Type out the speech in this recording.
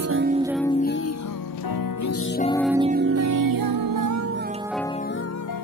分钟以后，别说你没有问我。